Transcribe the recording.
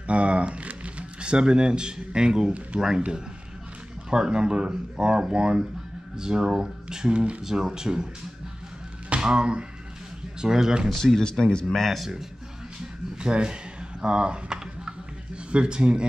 7-inch angle grinder, part number R10202. So as y'all can see, this thing is massive. Okay, 15